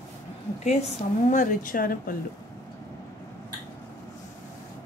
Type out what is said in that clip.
Okay, செம்ம ரிச்சான பல்லு.